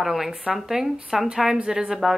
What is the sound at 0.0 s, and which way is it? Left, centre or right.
Speech, centre.